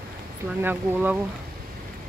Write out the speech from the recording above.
Сломя голову.